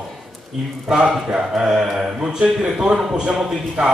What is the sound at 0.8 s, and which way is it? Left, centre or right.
Speech, right.